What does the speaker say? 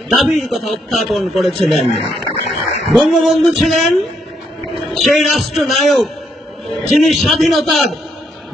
দাবির কথা উত্থাপন করেছিলেন। বঙ্গবন্ধু ছিলেন সেই রাষ্ট্রনায়ক যিনি স্বাধীনতার